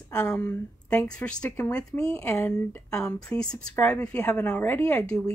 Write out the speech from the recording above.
Thanks for sticking with me, and please subscribe if you haven't already. I do